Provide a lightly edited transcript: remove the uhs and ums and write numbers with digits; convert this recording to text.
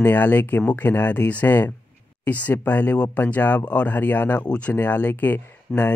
न्यायालय के मुख्य न्यायाधीश हैं। इससे पहले वह पंजाब और हरियाणा उच्च न्यायालय के।